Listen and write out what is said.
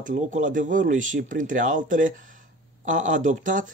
Locul adevărului și, printre altele, a adoptat.